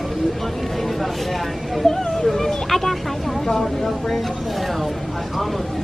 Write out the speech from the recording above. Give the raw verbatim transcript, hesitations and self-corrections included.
Yay, money! I got five dollars.